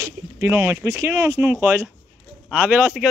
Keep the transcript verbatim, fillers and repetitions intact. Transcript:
Pirou ontem, por isso que não, não coisa. A velocidade que eu